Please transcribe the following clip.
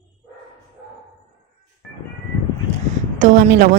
তো আমি লবণ।